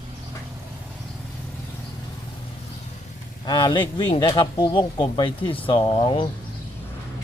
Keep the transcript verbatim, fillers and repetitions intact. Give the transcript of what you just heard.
อ่าเลขวิ่งนะครับ ปูวงกลมไปที่สอง